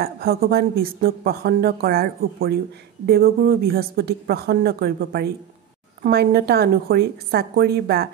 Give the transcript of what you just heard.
ভগৱান বিষ্ণুক প্ৰসন্ন কৰাৰ উপৰিও দেৱগুৰু বৃহস্পতিক প্ৰসন্ন কৰিব পাৰি। মান্যতা অনুসৰি চাকৰি বা।